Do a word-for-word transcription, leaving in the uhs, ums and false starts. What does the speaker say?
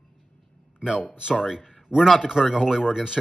No, sorry. We're not declaring a holy war against